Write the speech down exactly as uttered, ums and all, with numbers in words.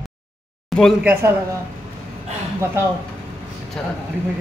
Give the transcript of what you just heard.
बोल कैसा लगा बताओ। अच्छा था।